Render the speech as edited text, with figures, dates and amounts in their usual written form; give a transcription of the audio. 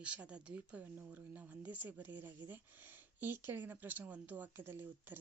ಏಷ್ಯಾದ ದ್ವೀಪವೆನ್ನುವರು. ಇನ್ನು ಹೊಂದಿಸಿ ಬರೆಯಿರಾಗಿದೆ. ಈ ಕೆಳಗಿನ ಪ್ರಶ್ನೆ ಒಂದು ವಾಕ್ಯದಲ್ಲಿ ಉತ್ತರಿಸಿ.